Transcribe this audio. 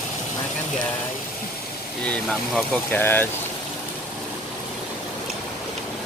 Makan guys. Iki makmu apa guys?